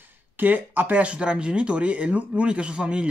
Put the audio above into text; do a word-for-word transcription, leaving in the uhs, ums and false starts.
che ha perso entrambi i genitori e l'unica sua famiglia.